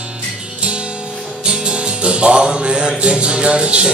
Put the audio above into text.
The barberman thinks we got a chance.